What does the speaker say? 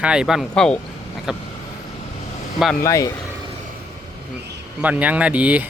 ค่ายบ้านเข้านะครับ บ้านไร่ บ้านยางนาดี